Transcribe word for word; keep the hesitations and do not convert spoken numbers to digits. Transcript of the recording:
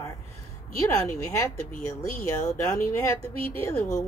You don't even have to be a Leo. Don't even have to be dealing with